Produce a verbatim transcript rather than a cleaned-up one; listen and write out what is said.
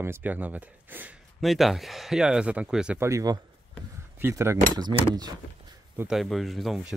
Tam jest piach nawet. No i tak, ja zatankuję sobie paliwo. Filtrek muszę zmienić. Tutaj, bo już znowu się